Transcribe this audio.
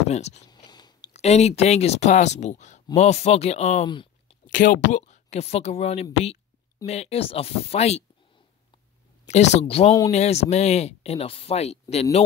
Spence. Anything is possible. Motherfucking Kell Brook can fuck around and beat. Man, it's a fight. It's a grown-ass man in a fight that no